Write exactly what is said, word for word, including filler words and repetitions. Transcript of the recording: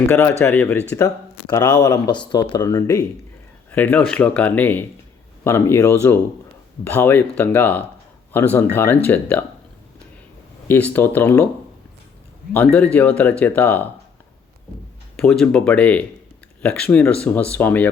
శంకరాచార్య విరచిత కరావలంబ స్తోత్రం నుండి రెండవ శ్లోకాన్ని మనం ఈరోజు భావయుక్తంగా అనుసంధానం చేద్దాం. ఈ స్తోత్రంలో అందరి దేవతల చేత పూజింపబడే లక్ష్మీ నరసింహస్వామి.